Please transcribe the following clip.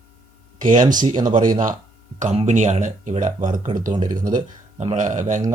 KMC എന്ന് പറയുന്ന കമ്പനിയാണ് ഇവിടെ വർക്ക് എടുത്തുകൊണ്ടിരിക്കുന്നത്. നമ്മുടെ.